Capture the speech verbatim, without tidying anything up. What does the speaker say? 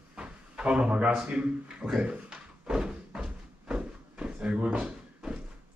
Komm, nochmal Gas geben. Okay. Sehr gut.